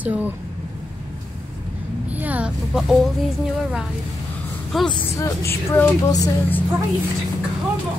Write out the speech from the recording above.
So yeah, we've got all these new arrivals, such brill buses. Right, come.